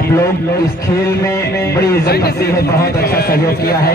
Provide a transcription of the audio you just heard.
लोग इस खेल में बड़ी इज्जत रखती है, बहुत अच्छा सहयोग किया है।